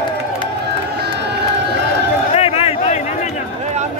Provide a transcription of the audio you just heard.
এই ভাই ভাই নেমে যান।